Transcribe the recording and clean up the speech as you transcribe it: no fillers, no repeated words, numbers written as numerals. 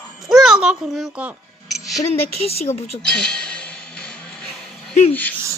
올라가, 그러니까. 그런데 cash가 부족해.